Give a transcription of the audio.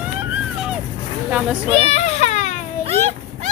Down this way. Yay!